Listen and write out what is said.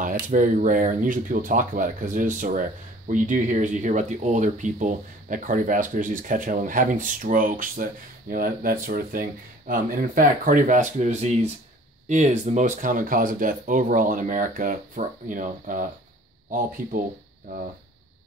That's very rare, and usually people talk about it because it is so rare. What you do hear is you hear about the older people that cardiovascular disease catching up with them, having strokes, that sort of thing. And in fact, cardiovascular disease is the most common cause of death overall in America for all people.